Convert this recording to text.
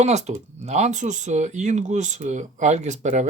У нас тут? Ансус, Інгус, Альгіс.